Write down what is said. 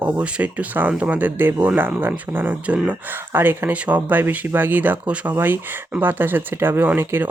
অবশ্যই একটু সাউন্ড তোমাদের দেবো নাম গান শোনানোর জন্য। আর এখানে সবাই বেশিরভাগই দেখো সবাই বাতাসা ছেটাবে, অনেকের।